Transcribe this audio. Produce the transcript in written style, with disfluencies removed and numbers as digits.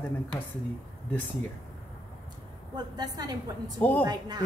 Them in custody this year. Well, that's not important to me right now.